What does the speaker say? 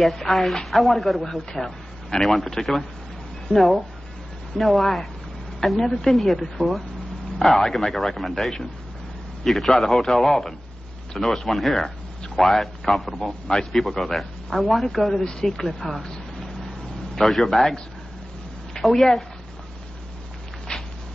Yes, I want to go to a hotel. Anyone particular? No. No, I've never been here before. Well, I can make a recommendation. You could try the Hotel Alton. It's the newest one here. It's quiet, comfortable, nice people go there. I want to go to the Seacliff House. Those your bags? Oh, yes.